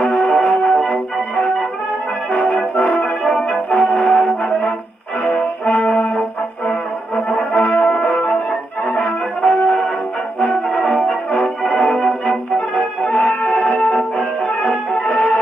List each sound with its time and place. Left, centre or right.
0.0 s music: centre
0.3 s music: left
0.8 s music: left
2.3 s brass instrument: left
3.5 s brass instrument: left
3.9 s brass instrument: centre
4.5 s brass instrument: left
5.2 s music: left
7.2 s brass instrument: left
9.4 s music: left
10.8 s brass instrument: centre
11.7 s music: left
13.3 s music: left